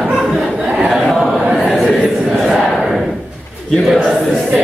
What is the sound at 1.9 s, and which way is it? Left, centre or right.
Crowd, centre.